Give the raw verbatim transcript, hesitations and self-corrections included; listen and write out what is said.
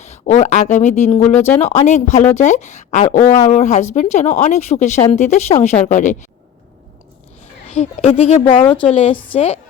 ওর আগামী দিনগুলো যেন অনেক ভালো যায়, আর ও আর ওর হাজবেন্ড যেন অনেক সুখের শান্তিতে সংসার করে। এদিকে বড় চলে এসছে।